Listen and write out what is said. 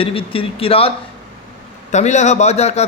தெரிவித்திருக்கிறார் தமிழக பாஜக.